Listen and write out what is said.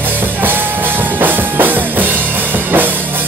(no speech)